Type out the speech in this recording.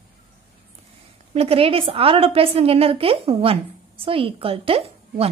உங்களுக்கு ரேடியஸ் ஆரோட பிளேஸ் இங்கே என்ன இருக்கு? 1. So equal to 1.